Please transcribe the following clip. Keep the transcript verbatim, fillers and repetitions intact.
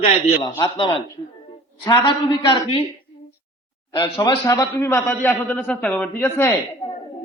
গায়ে দিয়ে দাও, হাত নামান। সাদা টুপি কার কি? সবাই সাদা টুপি মাথা দিয়ে আসার জন্য চেষ্টা করবেন, ঠিক আছে?